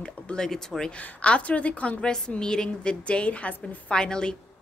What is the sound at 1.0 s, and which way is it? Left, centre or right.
Speech, left.